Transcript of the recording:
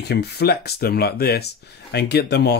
You can flex them like this and get them off.